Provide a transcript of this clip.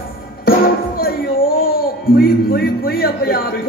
ಅಯ್ಯೋ, ಕುಯ್ ಕುಯ್ ಕುಯ್ ಅಪ್ಪಯ್ಯ.